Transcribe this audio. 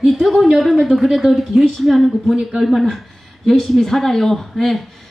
이 뜨거운 여름에도 그래도 이렇게 열심히 하는 거 보니까 얼마나 열심히 살아요. 예.